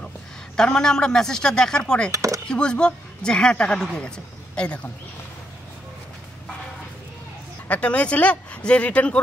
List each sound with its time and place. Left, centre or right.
0.6 s a woman's voice: centre
2.0 s speech: right
2.4 s a woman's voice: centre
7.6 s a woman's voice: centre